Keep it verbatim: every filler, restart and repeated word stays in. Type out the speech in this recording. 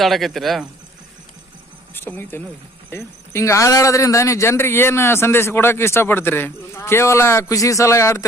ಆಡಕತ್ತೀರಾ? ಇಷ್ಟ ಮುಗಿತೇನು? ಹಿಂಗ ಆಡಾಡೋದ್ರಿಂದ ನೀವು ಜನರಿಗೆ ಏನ್ ಸಂದೇಶ ಕೊಡಕ್ ಇಷ್ಟಪಡ್ತೀರಿ? ಕೇವಲ ಖುಷಿ ಸಲ ಆಡ್ತೀರ?